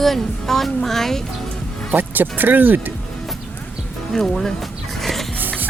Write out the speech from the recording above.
นต้นไม้ วัชพืช ไม่รู้เลย